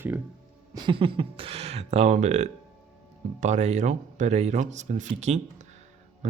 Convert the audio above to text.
Siły. No, mamy Barreiro z Benfiki.